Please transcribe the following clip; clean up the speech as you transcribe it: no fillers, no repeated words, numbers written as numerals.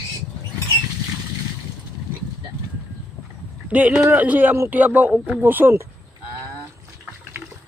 Di na siya mo tiyabaw og kuguson. Ah.